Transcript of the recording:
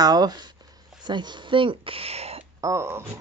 So I think, oh,